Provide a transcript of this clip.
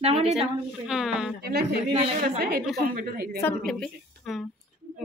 ডাঙৰ ডাঙৰ। এইবিলাক হেভি ৱেটত আছে, এইটো কম ৱেটত আহিছে। চব হেভি।